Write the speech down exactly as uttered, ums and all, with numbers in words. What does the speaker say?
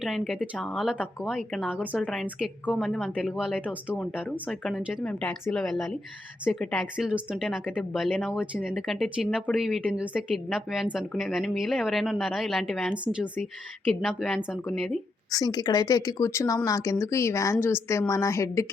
ట్రైన్కి అయితే చాలా తక్కువ. ఇక్కడ నాగర్సోల్ ట్రైన్స్కి ఎక్కువ మంది మన తెలుగు వాళ్ళు అయితే వస్తూ ఉంటారు. సో ఇక్కడ నుంచి అయితే మేము ట్యాక్సీలో వెళ్ళాలి. సో ఇక్కడ ట్యాక్సీలు చూస్తుంటే నాకైతే భలే నవ్వు వచ్చింది. ఎందుకంటే చిన్నప్పుడు వీటిని చూస్తే కిడ్నాప్ వ్యాన్స్ అనుకునేదాన్ని. మీలో ఎవరైనా ఉన్నారా ఇలాంటి వ్యాన్స్ని చూసి కిడ్నాప్ వ్యాన్స్ అనుకునేది? సో ఇంక ఇక్కడైతే ఎక్కి కూర్చున్నాము. నాకెందుకు ఈ వ్యాన్ చూస్తే మన హెడ్కి.